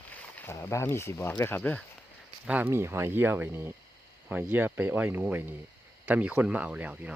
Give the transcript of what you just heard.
บ้ามีสิบอกเด้อครับเด้อ บ้ามีหอยเหี้ยไว้นี่ หอยเหี้ยไปอ้อยหนูไว้นี่แต่มีคนมาเอาแล้วพี่น้อง